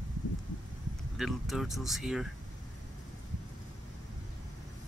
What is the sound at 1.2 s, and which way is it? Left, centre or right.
Speech, centre.